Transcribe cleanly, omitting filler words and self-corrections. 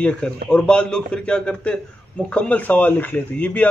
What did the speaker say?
ये करना। और बाद लोग फिर क्या करते, मुकम्मल सवाल लिख लेते, ये भी।